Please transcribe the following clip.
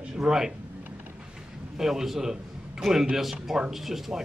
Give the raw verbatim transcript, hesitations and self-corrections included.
Right. That was a twin disc parts, just like.